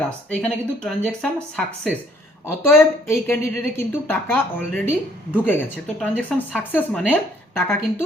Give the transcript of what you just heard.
এইখানে কিন্তু transaction success, অতএব এই ক্যান্ডিডেটে কিন্তু টাকা অলরেডি ঢুকে গেছে। তো ট্রানজ্যাকশান সাকসেস মানে টাকা কিন্তু।